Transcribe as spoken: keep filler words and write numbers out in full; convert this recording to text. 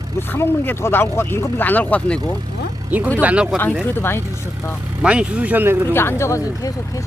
이거 사 먹는 게 더 나올 것 같, 인건비가 안 나올 것 같은데 이거. 어? 인건비가 안 나올 것 같은데. 아니 그래도 많이 주셨다. 많이 주셨네 그래도. 이렇게 앉아가지고 계속 계속.